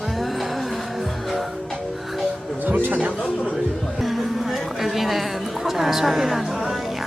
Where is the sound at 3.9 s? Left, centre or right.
Centre.